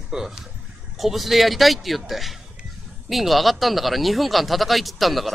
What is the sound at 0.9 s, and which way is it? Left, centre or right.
Speech, centre.